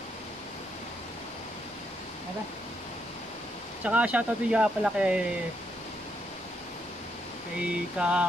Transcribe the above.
Tara. Tsaka shoutout din nga pala kay Ka.